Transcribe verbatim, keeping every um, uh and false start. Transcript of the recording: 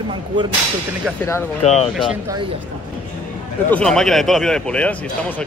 Mancuernas, que tener que hacer algo. Me Claro, claro. siento ahí y ya está. Esto es una máquina de toda la vida de poleas y estamos aquí.